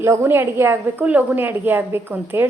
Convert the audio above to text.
ಲಘುನಿ ಅಡುಗೆ ಆಗಬೇಕು, ಲಘುನಿ ಅಡುಗೆ ಆಗಬೇಕು ಅಂತೇಳಿ.